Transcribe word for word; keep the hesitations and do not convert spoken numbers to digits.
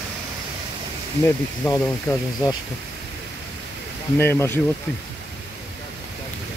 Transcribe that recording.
Ne bih znao da vam kažem zašto nema životinja.